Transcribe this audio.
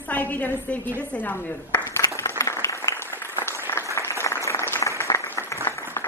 Saygıyla ve sevgiyle selamlıyorum.